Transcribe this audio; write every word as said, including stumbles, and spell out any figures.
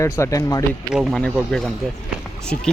Attend ಮಾಡಿ ಹೋಗಿ ಮನೆಗೆ ಹೋಗ್ಬೇಕಂತೆ. ಸಿಕ್ಕಿ.